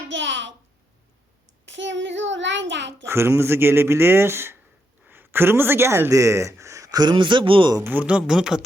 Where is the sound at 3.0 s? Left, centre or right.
Right.